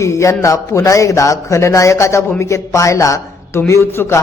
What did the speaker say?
यांना पुन्हा एकदा खलनायकाच्या भूमिकेत पाहायला तुम्ही उत्सुक आहात.